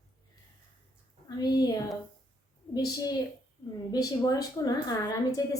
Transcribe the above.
আমি বেশি বেশি বয়স্ক না, আর আমি চাইতেছি।